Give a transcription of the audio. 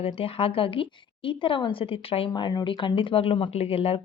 ಹಾಗಾಗಿ ಈ ಥರ ಒಂದ್ಸತಿ ಟ್ರೈ ಮಾಡಿ ನೋಡಿ, ಖಂಡಿತವಾಗ್ಲೂ ಮಕ್ಕಳಿಗೆಲ್ಲರಿಗೂ.